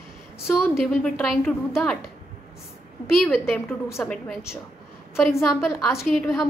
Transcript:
So they will be trying to do that. Be with them to do some adventure. For example, आज की date में हम